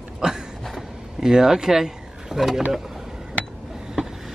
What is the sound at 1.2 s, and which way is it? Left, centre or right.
Speech, centre.